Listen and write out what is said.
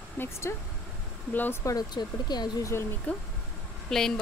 Next blouse part వచ్చేప్పటికి as usual మీకు plain.